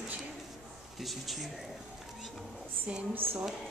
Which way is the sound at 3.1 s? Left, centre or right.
Right.